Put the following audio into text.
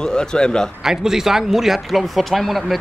Zu Emrah. Eins muss ich sagen, Muri hat, glaube ich, vor 2 Monaten mit